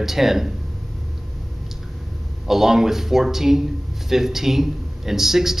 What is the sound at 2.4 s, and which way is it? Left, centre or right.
A man's voice, centre.